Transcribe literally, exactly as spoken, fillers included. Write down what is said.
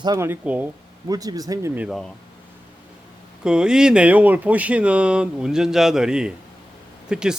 상을 입고 물집이 생깁니다. 그 이 내용을 보시는 운전자들이 특히.